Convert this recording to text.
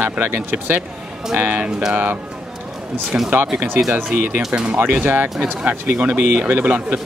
Snapdragon chipset, and on top you can see there's the 3.5mm audio jack. It's actually going to be available on